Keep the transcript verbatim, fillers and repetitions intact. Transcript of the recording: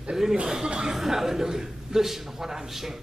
But anyway, hallelujah. Listen to what I'm saying.